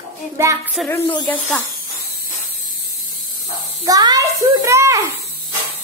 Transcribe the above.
मैं एक्सीडेंट हो गया इसका। गाइस छूट रहे।